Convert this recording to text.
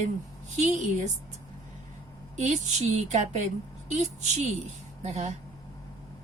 He is, is she กลายเป็น is she นะคะ